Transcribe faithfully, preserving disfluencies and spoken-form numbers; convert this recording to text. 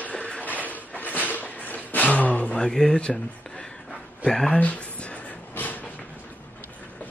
Oh, luggage and bags.